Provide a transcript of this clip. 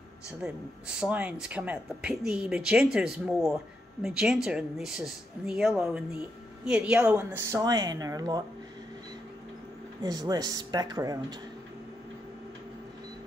So the cyans come out, the magenta is more magenta, and this is, and the yellow and the, yeah, the yellow and the cyan are a lot, there's less background.